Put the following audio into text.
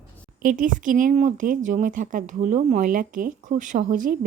এটি স্কিনের মধ্যে জমে থাকা ধুলো ময়লাকে খুব সহজেই।